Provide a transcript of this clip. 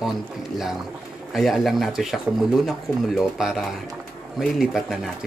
Konti lang. Hayaan lang natin siya kumulo ng kumulo para mailipat na natin.